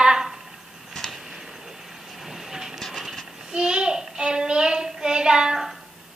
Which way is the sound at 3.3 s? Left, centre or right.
Centre.